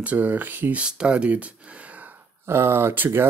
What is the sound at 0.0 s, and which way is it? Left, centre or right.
Speech, centre.